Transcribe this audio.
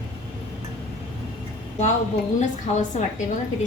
Wow, बघूनच खावंसं वाटते. बघा किती.